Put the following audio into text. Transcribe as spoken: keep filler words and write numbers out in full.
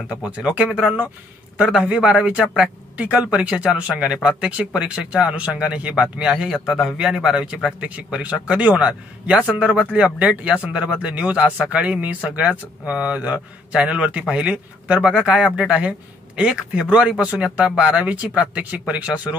पोहोचेल. ओके मित्रांनो, तर दहावी बारावीच्या प्रॅक्टिकल परीक्षेच्या अनुषंगाने, प्रात्यक्षिक परीक्षेच्या अनुषंगाने ही बातमी आहे. इयत्ता दहावी आणि बारावीची प्रात्यक्षिक परीक्षा कधी होणार या संदर्भातली अपडेट, या संदर्भातली न्यूज आज सकाळी मी सगळ्याच चॅनलवरती पाहिली. तर बघा काय अपडेट आहे. एक फेब्रुवारीपासून इयत्ता बारावीची प्रात्यक्षिक परीक्षा सुरू.